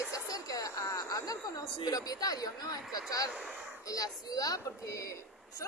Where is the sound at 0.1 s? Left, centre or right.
Left.